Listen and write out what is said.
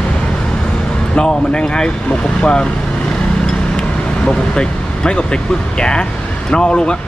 No, mình ăn một cục thịt, mấy cục thịt với chả no luôn á.